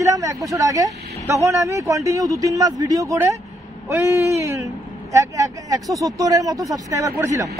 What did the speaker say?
এক বছর আগে, তখন আমি কন্টিনিউ 2-3 মাস ভিডিও করে ওই 170-এর মতো সাবস্ক্রাইবার করেছিলাম।